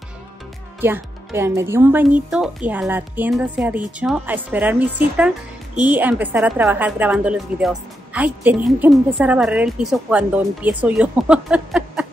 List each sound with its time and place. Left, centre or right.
0.7 s speech: centre